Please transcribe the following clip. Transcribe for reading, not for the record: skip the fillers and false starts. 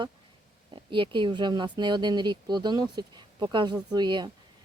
Який вже в нас не один рік плодоносить, показує.